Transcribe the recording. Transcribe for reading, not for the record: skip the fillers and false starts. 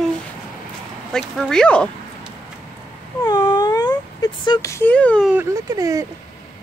Like, for real. Aww, it's so cute. Look at it.